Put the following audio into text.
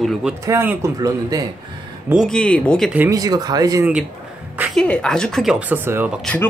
부르고 태양의 꿈 불렀는데 목에 데미지가 가해지는 게 아주 크게 없었어요. 막 죽을